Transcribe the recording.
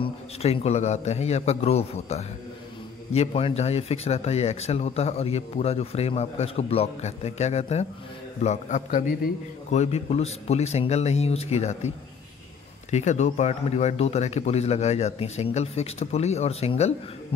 String को लगाते हैं, ये आपका ग्रोव होता है। ये पॉइंट जहाँ ये फिक्स रहता है ये एक्सेल होता है, और ये पूरा जो फ्रेम आपका इसको ब्लॉक कहते हैं। क्या कहते हैं? ब्लॉक। अब कभी भी कोई भी पुली सिंगल नहीं यूज़ की जाती, ठीक है। दो पार्ट में डिवाइड, दो तरह की पुलीज लगाई जाती हैं, सिंगल फिक्स्ड पुली और सिंगल।